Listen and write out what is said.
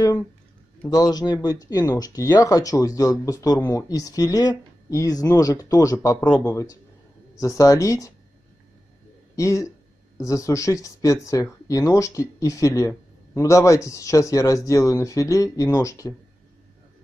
Должны быть и ножки. Я хочу сделать бастурму из филе и из ножек тоже попробовать. Засолить и засушить в специях и ножки, и филе. Ну давайте сейчас я разделаю на филе и ножки.